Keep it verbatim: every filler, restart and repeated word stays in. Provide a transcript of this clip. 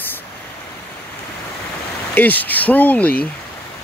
Is truly